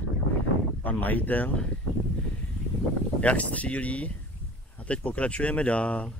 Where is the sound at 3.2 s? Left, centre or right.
Left.